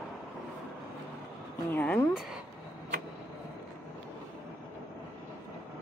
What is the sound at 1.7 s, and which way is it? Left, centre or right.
Speech, left.